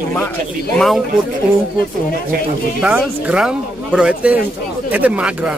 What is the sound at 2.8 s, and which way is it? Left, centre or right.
Speech, centre.